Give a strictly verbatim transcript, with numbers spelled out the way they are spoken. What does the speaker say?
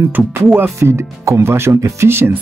To poor feed conversion efficiency.